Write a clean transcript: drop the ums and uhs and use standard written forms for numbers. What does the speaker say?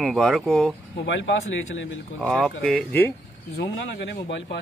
मुबारक हो। मोबाइल पास ले चलें बिल्कुल। आपके जी। जूम ना करें, मोबाइल पास।